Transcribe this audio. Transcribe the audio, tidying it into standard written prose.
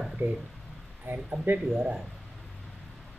Update and update your app.